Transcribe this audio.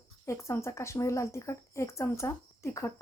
1 चमचा काश्मीरी लाल तिखट, 1 चमचा तिखट.